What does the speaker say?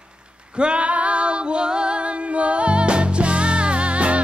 Cry one more time.